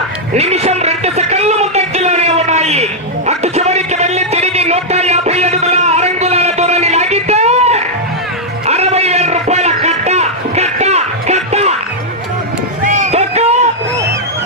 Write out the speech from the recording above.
నిమిషం 2 సెకండ్లు ముందంజలోనే ఉన్నాయి. అటు చివరికి వెళ్లి తిరిగి 150 అడుగుల 6 అంగుళాల దూరాన్ని లాగితే 60,000 రూపాయల కట్ట కట్ట కట్ట. తొక్కు.